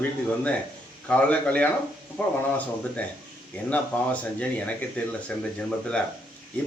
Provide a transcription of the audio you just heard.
வீட்டுக்கு வந்தேன். காலைல கல்யாணம், அப்புறம் வனவாசம் வந்துட்டேன். என்ன பாவம் செஞ்சேன்னு எனக்கே தெரியல சென்ற ஜென்மத்தில்.